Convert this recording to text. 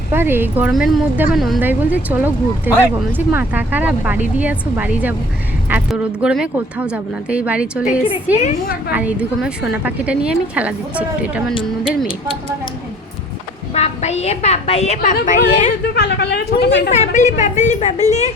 এবার এই গরমের মধ্যে আমার নন্দাই বলছে চলো ঘুরতে যাবো। আমি বলছি মাথা খারাপ, বাড়ি দিয়ে আসো, বাড়ি যাবো, এত রোদ গরমে কোথাও যাবো না। তো এই বাড়ি চলে এসেছি। আর এই দুটো আমার সোনা পাখিটা নিয়ে আমি খেলা দিচ্ছি একটু, এটা আমার নন্নদের মেয়ে। বাবাইয়ে বাবাইয়ে বাবাইয়ে কালো কালারের ছোট বাবলি বাবলি বাবলি।